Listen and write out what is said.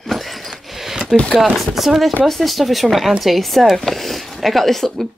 We've got some of this, most of this stuff is from my auntie. So I got this.